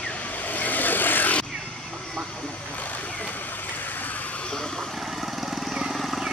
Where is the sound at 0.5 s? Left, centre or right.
Left.